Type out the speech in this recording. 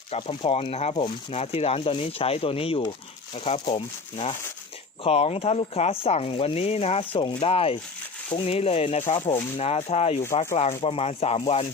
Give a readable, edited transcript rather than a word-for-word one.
กับพัมพรนะครับผมนะที่ร้านตอนนี้ใช้ตัวนี้อยู่นะครับผมนะ ของถ้าลูกค้าสั่งวันนี้นะฮะส่งได้พรุ่งนี้เลยนะครับผมนะถ้าอยู่ภาคกลางประมาณ 3 วัน